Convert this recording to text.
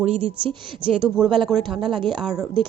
পরিয়ে দিচ্ছি, যেহেতু ভোরবেলা করে ঠান্ডা লাগে। আর দেখে।